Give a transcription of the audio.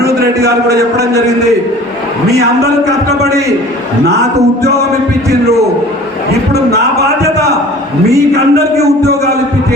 రెడ్డి గారు కూడా చెప్పడం జరిగింది, మీ అందరూ కష్టపడి నాకు ఉద్యోగం ఇప్పించిండ్రు, ఇప్పుడు నా బాధ్యత మీకందరికీ ఉద్యోగాలు ఇప్పించే.